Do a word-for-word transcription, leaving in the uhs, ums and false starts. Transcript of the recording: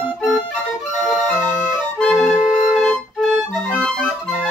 (no speech)